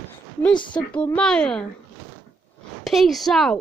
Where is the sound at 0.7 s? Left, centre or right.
Centre.